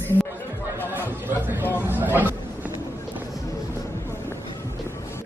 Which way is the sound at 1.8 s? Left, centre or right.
Right.